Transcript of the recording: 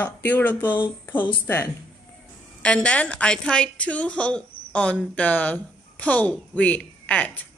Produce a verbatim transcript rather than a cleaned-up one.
Durable pole stand. And then I tie two hooks on the pole we add.